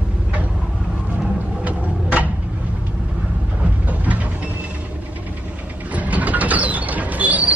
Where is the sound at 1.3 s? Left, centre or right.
Right.